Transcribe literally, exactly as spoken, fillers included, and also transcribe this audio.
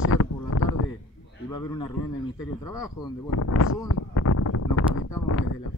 Ayer por la tarde iba a haber una reunión del Ministerio de Trabajo, donde, bueno, por Zoom nos conectamos desde la